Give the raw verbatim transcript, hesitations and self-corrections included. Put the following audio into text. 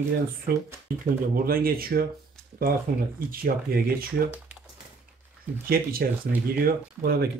Giren su ilk önce buradan geçiyor. Daha sonra iç yapıya geçiyor. Şu cep içerisine giriyor. Buradaki